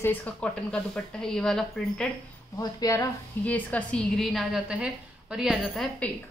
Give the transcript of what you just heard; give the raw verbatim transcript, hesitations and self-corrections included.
इसका कॉटन का दुपट्टा है ये वाला प्रिंटेड, बहुत प्यारा। ये इसका सी ग्रीन आ जाता है और ये आ जाता है पिंक।